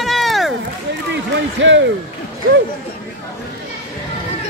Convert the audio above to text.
Way to be 22. Woo.